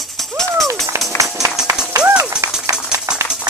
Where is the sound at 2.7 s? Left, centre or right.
Right.